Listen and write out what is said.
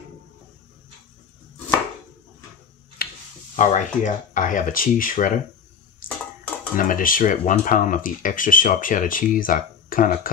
All right, here I have a cheese shredder, and I'm going to just shred 1 pound of the extra sharp cheddar cheese. I kind of cut